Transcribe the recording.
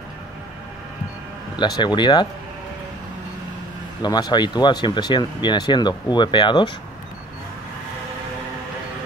La seguridad, lo más habitual siempre viene siendo VPA2.